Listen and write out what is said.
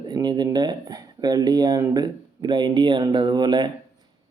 ഇനി ഇതിന്റെ വെൽഡ് ചെയ്യാനുണ്ട്, ഗ്രൈൻഡ് ചെയ്യാനുണ്ട്. അതുപോലെ.